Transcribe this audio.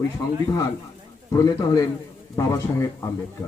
ওই সংবিধান প্রণেতা হলেন বাবা সাহেব আম্বেদকর।